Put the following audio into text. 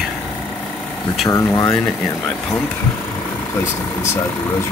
Return line and my pump, placed them inside the rose.